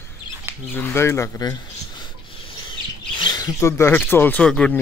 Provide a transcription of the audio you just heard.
जिंदा ही लग रहे हैं, तो that's also a good.